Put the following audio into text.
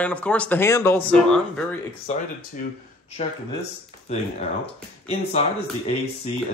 And of course the handle, so I'm very excited to check this thing out. Inside is the AC.